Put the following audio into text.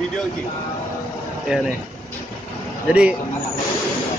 Video. Ya nih. Jadi.